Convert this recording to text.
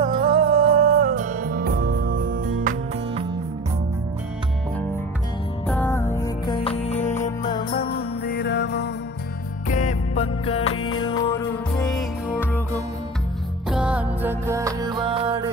தாய் கையில் என்ன மந்திரமோ, கேப்பக்களியில் ஒரு நெய் ஒழுகும், காஞ்ச கருவாடு.